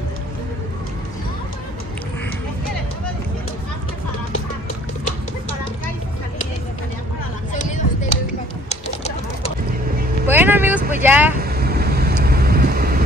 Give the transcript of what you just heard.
Bueno, amigos, pues ya.